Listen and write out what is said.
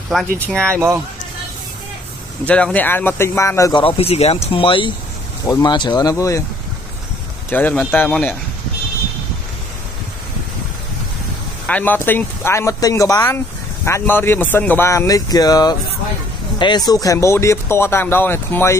ខ្លាំងជាងឆ្ងាយហ្មងអញ្ចឹងអ្នកគ្នាអាចមកទិញបាននៅ God of PC Game ថ្មីអូយមកច្រើនណាស់វើយច្រើនមែនតើហ្មងនេះអាចមកទិញក៏បានអាចមករៀបម៉ាស៊ីនក៏បាននេះគឺ Asus Cambodia ផ្ទាល់តែម្ដងនេះថ្មី។